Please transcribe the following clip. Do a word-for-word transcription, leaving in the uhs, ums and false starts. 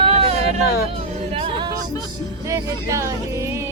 रहता है।